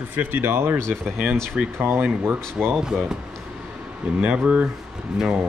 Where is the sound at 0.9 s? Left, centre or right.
Right.